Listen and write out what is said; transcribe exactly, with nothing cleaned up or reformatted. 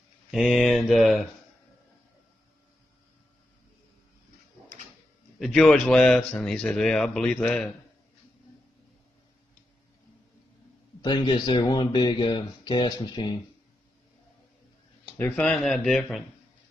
And uh, George laughs and he said, yeah, I believe that. Thing is, they're one big uh, cash machine. They're finding out different.